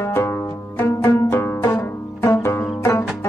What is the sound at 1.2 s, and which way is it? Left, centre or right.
Pizzicato, left.